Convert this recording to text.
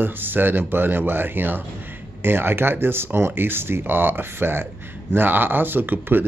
Setting button right here. And I got this on HDR effect. Now I also could put